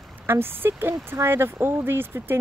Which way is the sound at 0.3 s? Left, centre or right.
Right.